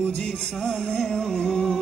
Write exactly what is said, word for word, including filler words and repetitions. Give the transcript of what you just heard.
বুজিছানে?